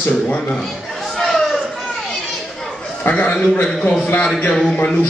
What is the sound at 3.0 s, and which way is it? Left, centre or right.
Speech, left.